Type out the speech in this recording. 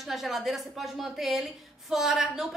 Na geladeira, você pode manter ele fora, não